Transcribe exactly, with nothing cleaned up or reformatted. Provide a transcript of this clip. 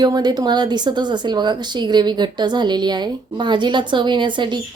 व्हिडिओमध्ये तुम्हाला दिसतच असेल बघा कशी ग्रेव्ही घट्ट झालेली आहे. भाजीला चव येण्यासाठी.